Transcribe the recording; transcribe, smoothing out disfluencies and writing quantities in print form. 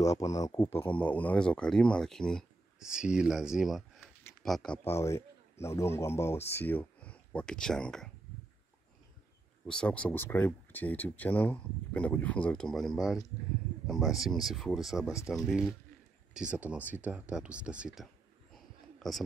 Hapo nakupa kwamba unaweza ukalima, lakini si lazima mpaka pawe na udongo ambao sio wa kichanga. Usisahau kusubscribe kupitia YouTube channel ukipenda kujifunza vitu mbalimbali. Namba ya simu 0762 956 366. Asante.